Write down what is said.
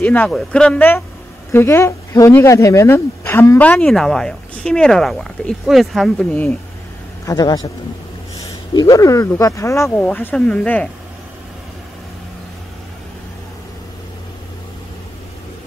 진하고요. 그런데 그게 변이가 되면은 반반이 나와요. 키메라라고. 아까 입구에서 한 분이 가져가셨던 거. 이거를 누가 달라고 하셨는데.